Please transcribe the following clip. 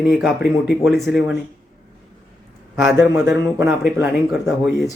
એક આપણી મોટી પોલિસી લેવાની. ફાધર મધરનું પણ આપણે પ્લાનિંગ કરતા હોઈએ છીએ.